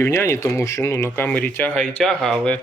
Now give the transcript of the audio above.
Порівнянні, тому що, ну, на камері тяга і тяга, але.